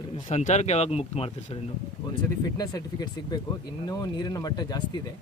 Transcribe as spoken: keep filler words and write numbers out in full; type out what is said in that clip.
ಸಂಚಾರಕ್ಕೆ ಯಾವಾಗ ಮುಕ್ತ ಮಾಡ್ತೀರಿ ಸರ್ ಇನ್ನು? ಒಂದ್ಸತಿ ಫಿಟ್ನೆಸ್ ಸರ್ಟಿಫಿಕೇಟ್ ಸಿಗಬೇಕು. ಇನ್ನೂ ನೀರಿನ ಮಟ್ಟ ಜಾಸ್ತಿ ಇದೆ.